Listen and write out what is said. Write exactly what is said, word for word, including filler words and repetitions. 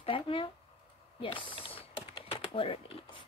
Back now? Yes. What are these?